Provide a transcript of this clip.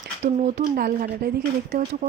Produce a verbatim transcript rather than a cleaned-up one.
তো নতুন ডালঘাটাটা এদিকে দেখতে পাচ্ছ।